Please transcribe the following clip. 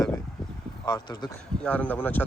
Bir artırdık. Yarın da buna çatı.